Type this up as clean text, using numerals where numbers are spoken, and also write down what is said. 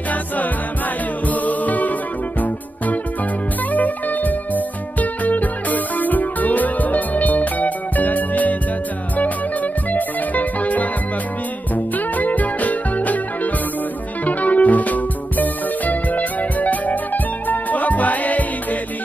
Nyonso na mayo. Tati, tata, mama na papi, mama na Pati. Pokwa eyingeli.